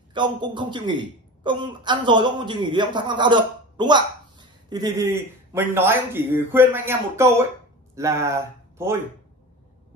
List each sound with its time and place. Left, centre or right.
0.1 s a man's voice: centre